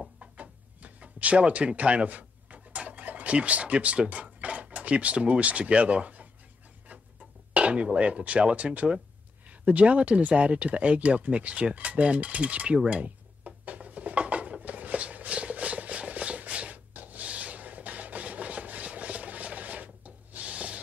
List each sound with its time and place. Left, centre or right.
0.2 s drawer open or close: right
1.7 s speech: right
7.5 s speech: right
12.8 s a sound: right